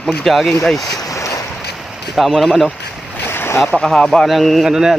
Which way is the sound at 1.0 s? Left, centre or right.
Left.